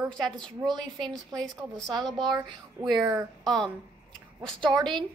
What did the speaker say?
Works at this really famous place called the Silo Bar, where we're starting.